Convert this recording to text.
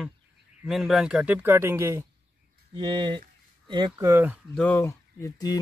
Main branch का tip काटेंगे। ये 1, 2, ये 3।